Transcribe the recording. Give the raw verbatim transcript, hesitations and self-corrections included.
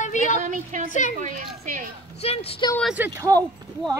Let Mommy count them for you and say. Since there was a tall.